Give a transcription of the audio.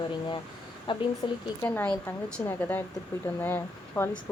வரீங்க அப்படின்னு சொல்லி கேட்க, நான் என் தங்கச்சி நகை தான் எடுத்துகிட்டு போயிட்டு வந்தேன், பாலிஷ்.